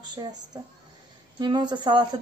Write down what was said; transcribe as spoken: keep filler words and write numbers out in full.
Oxşayasıdır. Mimoza salatı.